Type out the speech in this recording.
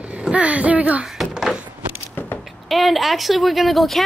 There we go. And actually, we're gonna go camping.